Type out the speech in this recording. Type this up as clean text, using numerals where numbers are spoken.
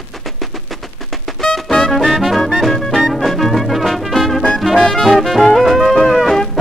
(no speech)